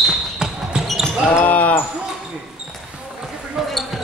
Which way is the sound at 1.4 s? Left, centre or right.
Left.